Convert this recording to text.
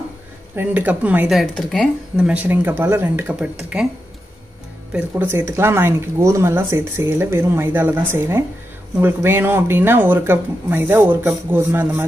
2 cup மைதா எடுத்திருக்கேன். இந்த measuring கப்பால் 2 கப் எடுத்திருக்கேன். இப்போ இது கூட சேர்த்துக்கலாம். நான் இன்றைக்கி கோதுமைலாம் சேர்த்து செய்யலை, வெறும் மைதாவில் தான் செய்வேன். உங்களுக்கு வேணும் அப்படின்னா 1 கப் மைதா 1 கப் கோதுமை அந்த மாதிரி.